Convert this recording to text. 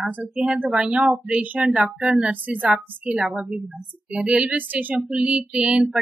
सकते हैं। दवाइयाँ, operation, doctor, nurses आप इसके अलावा भी बना सकते हैं। रेलवे स्टेशन, खुली ट्रेन।